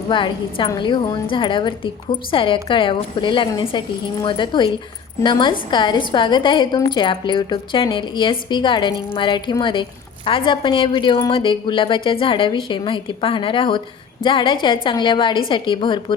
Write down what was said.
वाढ ही चांगली होऊन झाडावरती खूप साऱ्या कळ्या व फुले लागण्यासाठी ही मदत होईल. नमस्कार, स्वागत आहे तुमचे आपले YouTube channel SB gardening मराठीमध्ये. आज आपण या व्हिडिओमध्ये गुलाबाच्या झाडाविषयी माहिती पाहणार आहोत. झाडाच्या चांगल्या वाढीसाठी भरपूर